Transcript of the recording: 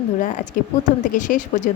বন্ধুরা, আজকে প্রথম থেকে শেষ পর্যন্ত।